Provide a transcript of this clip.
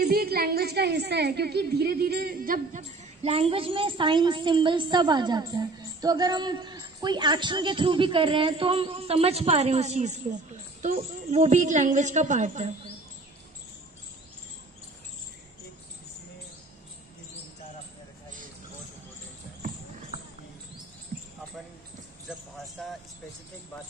भी एक लैंग्वेज का हिस्सा है, क्योंकि धीरे धीरे जब लैंग्वेज में साइन, सिंबल सब आ जाते हैं, तो अगर हम कोई एक्शन के थ्रू भी कर रहे हैं तो हम समझ पा रहे हैं उस चीज़ को, तो वो भी एक लैंग्वेज का पार्ट है। एक इसमें ये जो विचार आपने रखा है, ये बहुत इम्पोर्टेंट है कि अपन जब भाषा स्पेसिफिक बात।